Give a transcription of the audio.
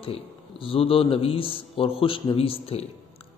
थे। ज़ुदो नवीस और खुश नवीस थे।